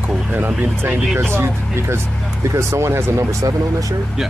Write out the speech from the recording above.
Cool. And I'm being detained because someone has a number 7 on their shirt? Yeah.